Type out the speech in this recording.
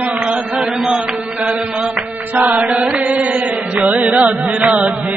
ଅଧର୍ମ କୁକର୍ମ ଛାଡ଼ ରେ। ଜୟ ରାଧେ ରାଧେ।